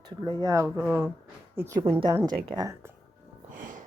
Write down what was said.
Türlü yavrum. 2 günde anca geldi.